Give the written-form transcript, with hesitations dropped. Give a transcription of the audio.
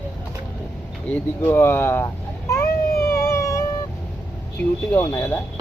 ఇదిగో క్యూట్గా ఉన్నాయి కదా.